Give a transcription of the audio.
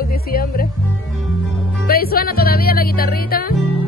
Diciembre. Pero ¿y suena todavía la guitarrita?